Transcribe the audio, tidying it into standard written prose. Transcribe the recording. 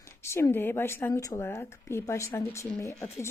Şimdi başlangıç olarak bir başlangıç ilmeği atacağım.